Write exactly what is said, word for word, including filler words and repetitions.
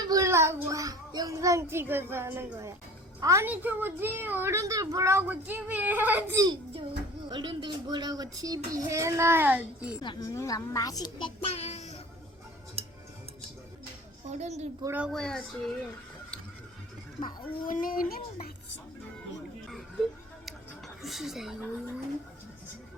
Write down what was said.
보라고 영상 찍어서 하는 거야. 아니 저거 티 어른들 보라고 티비 해야지. 저거 어른들 보라고 티비 해놔야지. 음, 맛있겠다. 어른들 보라고 해야지. 마, 오늘은 맛있다. 주세요.